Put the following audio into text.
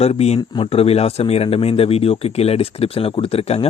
தொடர்பு எண் மற்றும் விலாசம் இரண்டுமே இந்த வீடியோக்கு கீழே டிஸ்கிரிப்ஷனில் கொடுத்துருக்காங்க.